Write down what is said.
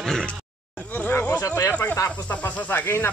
Ako sa tuya pagtapos na pasasaging na.